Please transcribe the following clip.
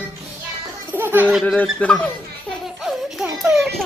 뚜르르.